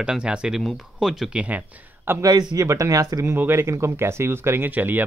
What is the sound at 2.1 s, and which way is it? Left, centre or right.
Speech, right.